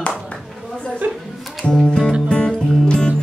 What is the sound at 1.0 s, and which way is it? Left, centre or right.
Music, right.